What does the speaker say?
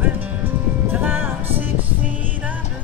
Till I'm 6 feet under.